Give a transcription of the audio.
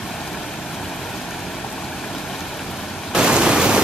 (no speech)